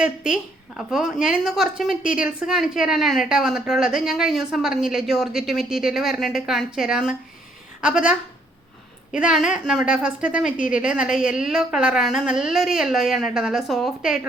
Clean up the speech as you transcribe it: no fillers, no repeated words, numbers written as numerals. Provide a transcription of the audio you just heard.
എത്തി. അപ്പോൾ ഞാനിന്ന് കുറച്ച് മെറ്റീരിയൽസ് കാണിച്ചു തരാനാണ് കേട്ടോ വന്നിട്ടുള്ളത്. ഞാൻ കഴിഞ്ഞ ദിവസം പറഞ്ഞില്ലേ ജോർജറ്റ് മെറ്റീരിയൽ വരണുണ്ട് കാണിച്ചു തരാമെന്ന്. അപ്പോൾ ഇതാണ് നമ്മുടെ ഫസ്റ്റത്തെ മെറ്റീരിയൽ. നല്ല യെല്ലോ കളറാണ്, നല്ലൊരു യെല്ലോയാണ് കേട്ടോ. നല്ല സോഫ്റ്റ് ആയിട്ടുള്ള.